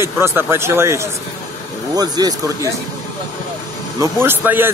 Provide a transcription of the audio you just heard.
Просто по-человечески. Вот здесь крутись. Ну будешь стоять.